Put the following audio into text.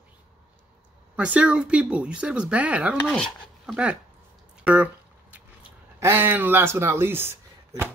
My cereal people, you said it was bad. I don't know. Not bad. And last but not least,